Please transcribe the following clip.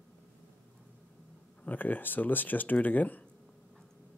Okay, so let's just do it again.